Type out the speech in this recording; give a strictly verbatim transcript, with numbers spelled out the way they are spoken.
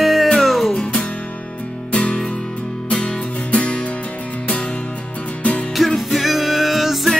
Confusing.